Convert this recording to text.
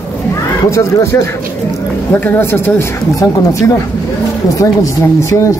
Muchas gracias, ya que gracias a ustedes nos han conocido, nos traen con sus transmisiones.